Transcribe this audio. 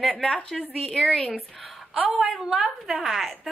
And it matches the earrings. Oh, I love that.